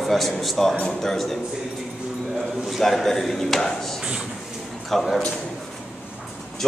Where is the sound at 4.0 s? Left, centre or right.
Centre.